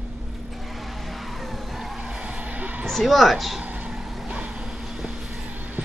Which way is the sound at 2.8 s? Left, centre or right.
Centre.